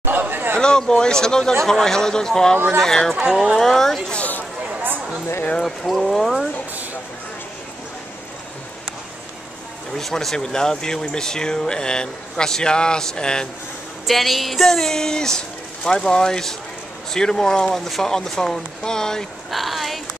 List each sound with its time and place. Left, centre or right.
0.0 s chatter: right
0.6 s speech: centre
3.3 s speech: centre
3.6 s speech: centre
5.6 s speech: centre
9.9 s speech: centre
14.0 s speech: centre
19.5 s speech: centre